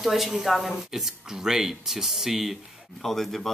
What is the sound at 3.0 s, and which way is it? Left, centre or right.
Speech, centre.